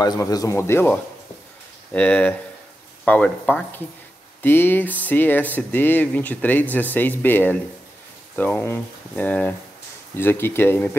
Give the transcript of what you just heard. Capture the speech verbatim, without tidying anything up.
Mais uma vez o modelo, ó, é PowerPack T C S D vinte e três dezesseis B L. Então, é, diz aqui que é M P.